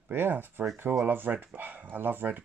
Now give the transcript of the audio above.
But yeah, it's very cool. I love red. I love red.